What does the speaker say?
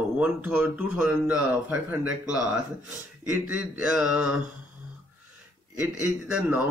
2500 class. It is the